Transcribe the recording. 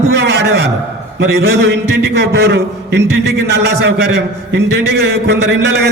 వాడేవాళ్ళు. మరి ఈరోజు ఇంటింటికి బోరు, ఇంటింటికి నల్లా సౌకర్యం, ఇంటింటికి కొందరు ఇళ్ళ.